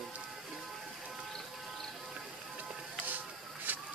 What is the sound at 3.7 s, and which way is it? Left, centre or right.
Duck, right.